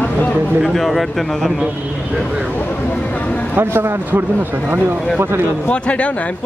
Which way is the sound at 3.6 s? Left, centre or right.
Right.